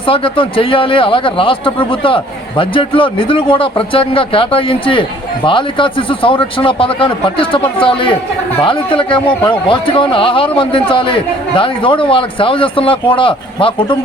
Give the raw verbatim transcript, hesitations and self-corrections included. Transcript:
కొనసాగతం చెయ్యాలి. అలాగే రాష్ట్ర ప్రభుత్వ బడ్జెట్లో నిధులు కూడా ప్రత్యేకంగా కేటాయించి బాలికా శిశు సంరక్షణ పథకాన్ని పటిష్టపరచాలి. బాలికలకేమో ప- పౌష్టికమైన ఆహారం అందించాలి. దానికి తోడు వాళ్ళకి సేవ చేస్తున్నా కూడా మా కుటుంబ.